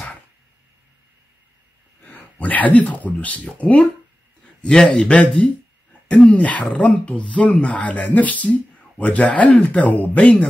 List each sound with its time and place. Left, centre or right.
2.0 s speech: left
4.6 s a man's voice: centre